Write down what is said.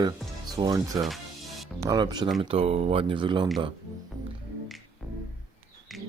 Słońce, ale przynajmniej to ładnie wygląda.